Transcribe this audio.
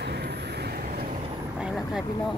ไปแล้วค่ะพี่น้อง